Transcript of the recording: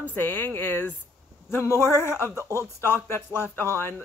I'm saying is the more of the old stock that's left on,